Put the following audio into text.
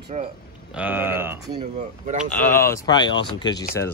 Truck. I got a patina look, but I'm sure. Oh, it's probably also because you said.